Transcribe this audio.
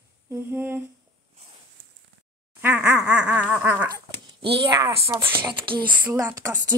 Ja som všetky sladkosti.